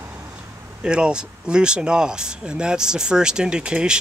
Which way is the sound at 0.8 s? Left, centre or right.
Centre.